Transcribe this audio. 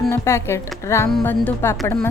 Packet Rambandhu पापड.